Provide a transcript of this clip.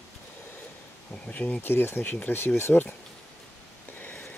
Очень интересный, очень красивый сорт.